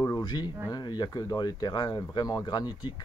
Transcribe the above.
Hein, il n'y a que dans les terrains vraiment granitiques.